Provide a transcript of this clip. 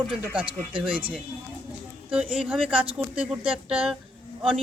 পর্যন্ত কাজ করতে হয়েছে। তো এইভাবে কাজ করতে করতে একটা।